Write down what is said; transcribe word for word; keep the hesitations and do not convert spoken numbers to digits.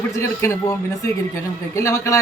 പിടിച്ച് കിടക്കണ് ബോംബിനെ സ്വീകരിക്കാൻ നമുക്ക്. മക്കളെ.